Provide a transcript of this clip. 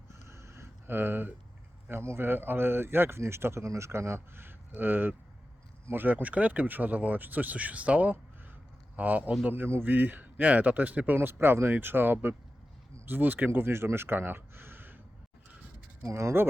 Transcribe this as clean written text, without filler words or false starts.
Ja mówię, ale jak wnieść tatę do mieszkania? Może jakąś karetkę by trzeba zawołać, coś się stało? A on do mnie mówi, nie, tata jest niepełnosprawny i trzeba by z wózkiem go wnieść do mieszkania. Mówię, no dobra.